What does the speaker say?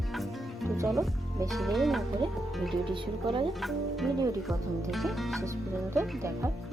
তো চলো, বেশি দেরি না করে ভিডিওটি শুরু করা যাক। ভিডিওটি প্রথম থেকে শেষ পর্যন্ত দেখার।